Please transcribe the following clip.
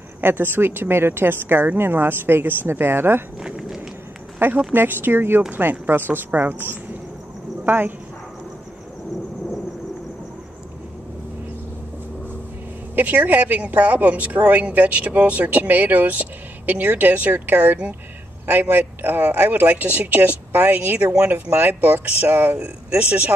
At the Sweet Tomato Test Garden in Las Vegas, Nevada. I hope next year you'll plant Brussels sprouts. Bye. If you're having problems growing vegetables or tomatoes in your desert garden, I would like to suggest buying either one of my books. This is how